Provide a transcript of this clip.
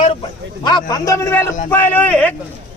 రూపాయలు. 19,000 రూపాయలు.